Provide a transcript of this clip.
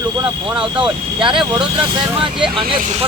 લોકોના ફોન આવતા હોય ત્યારે વડોદરા શહેરમાં જે અનેક સુપર